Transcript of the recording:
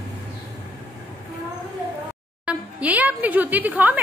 यही अपनी जूती दिखाओ।